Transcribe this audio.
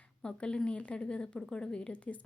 మొక్కలు నీళ్ళు తడిపేటప్పుడు కూడా వీడియో తీసుకు.